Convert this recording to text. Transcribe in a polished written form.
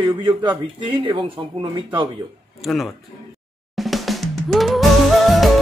এই অভিযোগটা ভিত্তিহীন এবং সম্পূর্ণ মিথ্যা অভিযোগ। ধন্যবাদ।